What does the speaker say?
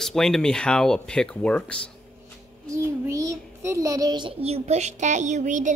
Explain to me how a PICC works. You read the letters, you push that, you read the